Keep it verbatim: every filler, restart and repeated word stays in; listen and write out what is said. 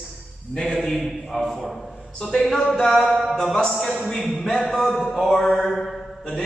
negative uh, four. So take note that the basket weave method or the